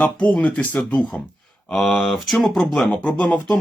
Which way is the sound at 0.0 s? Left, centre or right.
Centre.